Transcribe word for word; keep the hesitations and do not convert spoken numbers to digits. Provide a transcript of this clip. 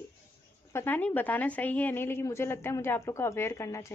पता नहीं बताना सही है या नहीं, लेकिन मुझे लगता है मुझे आप लोग को अवेयर करना चाहिए।